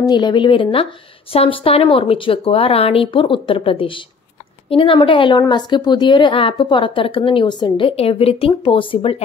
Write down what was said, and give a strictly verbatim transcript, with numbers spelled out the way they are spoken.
നിലവിൽ വരുന്ന സംസ്ഥാനം ഓർമ്മിച്ചു വെക്കുക, റാണിപൂർ, ഉത്തർപ്രദേശ്. ഇനി നമ്മുടെ എലോൺ മസ്ക് പുതിയൊരു ആപ്പ് പുറത്തിറക്കുന്ന ന്യൂസ് ഉണ്ട്, എവറിത്തിങ് പോസിബിൾ.